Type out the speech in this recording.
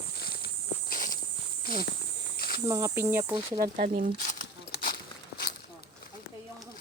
Ayan. Mga pinya po silang tanim. Ito yung